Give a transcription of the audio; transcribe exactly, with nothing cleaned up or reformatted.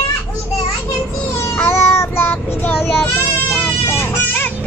Hello, Black Widow.